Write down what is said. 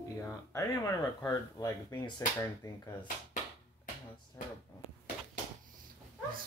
Yeah, I didn't want to record like being sick or anything because it's terrible.